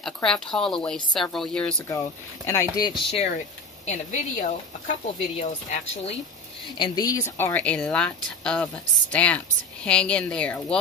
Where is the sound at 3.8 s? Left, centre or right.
Left.